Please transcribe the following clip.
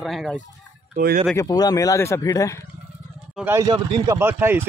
रहे हैं गाइस। तो इधर देखिए पूरा मेला जैसा भीड़ है। तो गाइस जब दिन का वक्त है।